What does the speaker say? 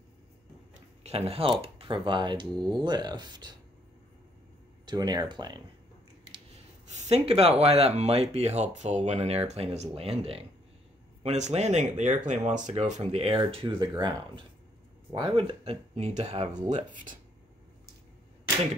can help provide lift to an airplane. Think about why that might be helpful when an airplane is landing. When it's landing, the airplane wants to go from the air to the ground. Why would it need to have lift? Think